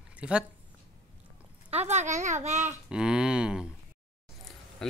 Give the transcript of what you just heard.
Ti vat. Apa kan lo ve. Umm.